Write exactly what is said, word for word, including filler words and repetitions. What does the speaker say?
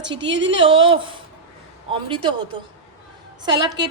ছিটিয়ে দিলে ও অমৃত হতো। স্যালাড কেটে।